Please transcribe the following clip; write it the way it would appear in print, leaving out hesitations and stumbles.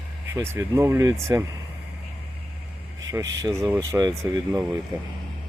Щось відновлюється, що ще залишається відновити.